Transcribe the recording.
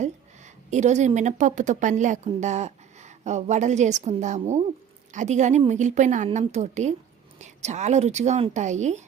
ఈరోజు మినప్పప్పుతో పని లేకుండా వడలు చేసుకుందాము. అది కానీ మిగిలిపోయిన అన్నంతో చాలా రుచిగా ఉంటాయి.